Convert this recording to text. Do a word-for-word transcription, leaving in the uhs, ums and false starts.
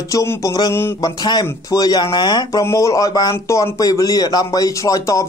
ជុំពង្រឹងបន្ថែមធ្វើយ៉ាងណាប្រមូលឲ្យបានទាន់ពេលវេលាដើម្បីឆ្លើយតប។